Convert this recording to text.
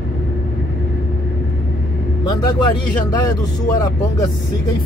Mandaguari, Jandaia do Sul, Araponga, siga em